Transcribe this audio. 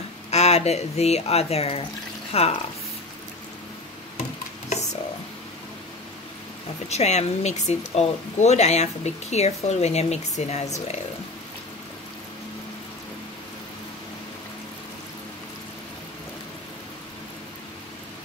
add the other half. So I have to try and mix it out good, and you have to be careful when you're mixing as well.